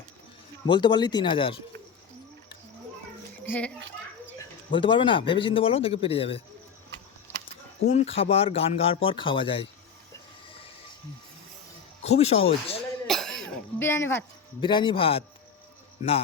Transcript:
বলতে পারলি 3000। বলতে পারবে না? ভেবে চিনতে বলো, দেখে পেরে যাবে। কোন খাবার গান গাওয়ার পর খাওয়া যায়? খুবই সহজ। বিরিয়ানি ভাত। বিরিয়ানি ভাত না।